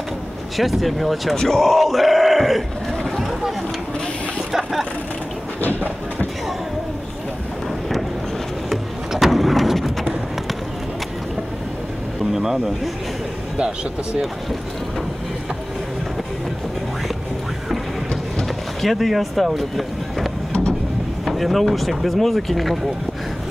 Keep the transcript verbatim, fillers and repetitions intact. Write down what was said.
Счастье в мелочах. Пчелы! Что мне надо? Да, что-то свет. Кеды я оставлю, блядь. Я наушник без музыки не могу.